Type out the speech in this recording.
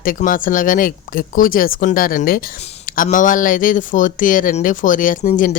కార్తీక మాసంలో కానీ ఎక్కువ చేసుకుంటారండి. అమ్మ వాళ్ళు అయితే ఇది 4th year అండి. 4 ఇయర్స్ నుంచి ఇంటి.